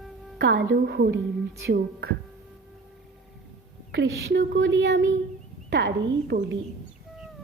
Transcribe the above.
কালো হরিণ চোখ। কৃষ্ণকলি আমি তারেই বলি।